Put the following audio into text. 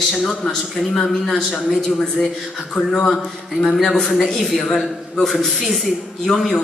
לשנות משהו, כי אני מאמינה שהמדיום הזה, הקולנוע, אני מאמינה באופן נאיבי, אבל באופן פיזי, יום יום.